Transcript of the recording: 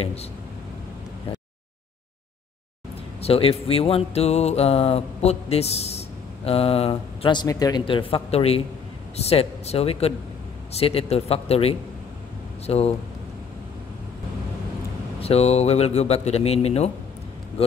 So if we want to put this transmitter into the factory set, so we could set it to factory. So we will go back to the main menu, go